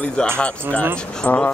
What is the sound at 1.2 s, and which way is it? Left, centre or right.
Speech, centre.